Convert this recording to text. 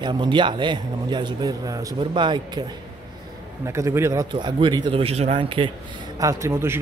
È al mondiale, al mondiale Superbike, una categoria tra l'altro agguerrita dove ci sono anche altri motociclisti.